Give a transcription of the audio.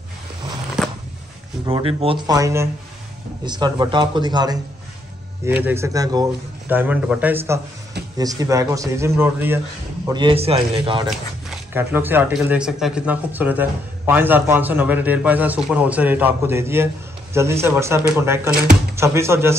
Embroidery बहुत fine है। इसका दुपट्टा आपको दिखा रहे हैं, ये देख सकते हैं गोल्ड डायमंड दुपट्टा है इसका। ये इसकी बैक और स्लीव्स एम्ब्रॉयडरी है और ये इसका इनले कार्ड है। कैटलॉग से आर्टिकल देख सकते हैं कितना खूबसूरत है। 5590 रिटेल प्राइस है, super wholesale rate आपको दे दी है। जल्दी से व्हाट्सएप पे कॉन्टैक्ट कर लें। 2600 जैसे।